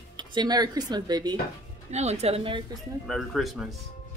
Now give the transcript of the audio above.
Say Merry Christmas, baby. You're not gonna tell him Merry Christmas? Merry Christmas.